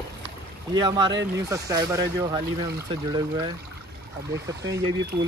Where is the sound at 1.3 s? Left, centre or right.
Centre.